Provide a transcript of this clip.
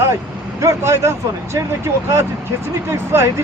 Ay, 4 aydan sonra içerideki o katil kesinlikle ıslah edilmez.